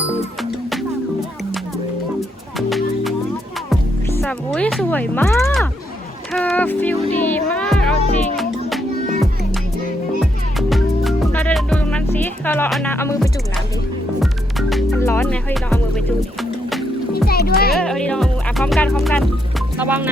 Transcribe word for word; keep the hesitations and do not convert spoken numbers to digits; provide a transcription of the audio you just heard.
สับอุ้ยสวยมาก เธอ feel ดีมาก เอาจริง เราเดินดูตรงนั้นสิ เราลองเอาน้ำเอามือไปจุ่มน้ำดิ มันร้อนไหมเฮ้ยลองเอามือไปจุ่มดิ ดีใจด้วย เออเอาดิลองเอามืออ่ะพร้อมกันพร้อมกัน ระวังนะ